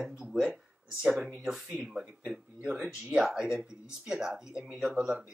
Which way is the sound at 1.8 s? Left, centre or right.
Centre.